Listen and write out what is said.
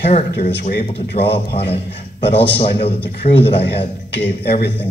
Characters were able to draw upon it, but also I know that the crew that I had gave everything.